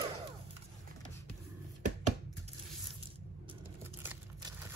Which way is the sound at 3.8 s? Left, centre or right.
Centre.